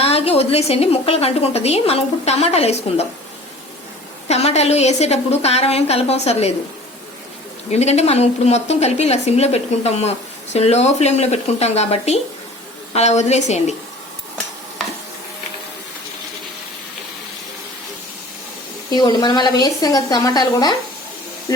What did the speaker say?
అలాగే వదిలేసేయండి, ముక్కలు అంటుకుంటుంది. మనం ఇప్పుడు టమాటాలు వేసుకుందాం. టమాటాలు వేసేటప్పుడు కారం ఏం కలపవసరం లేదు, ఎందుకంటే మనం ఇప్పుడు మొత్తం కలిపి ఇలా సిమ్లో పెట్టుకుంటాం, సో లో ఫ్లేమ్లో పెట్టుకుంటాం కాబట్టి అలా వదిలేసేయండి. ఇదిగోండి, మనం అలా వేస్తాం కదా టమాటాలు కూడా.